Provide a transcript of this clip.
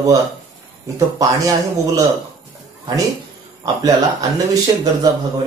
इथं पाणी आहे मुबलक आणि आपल्याला अन्नविषयक गरजा भागवण्या.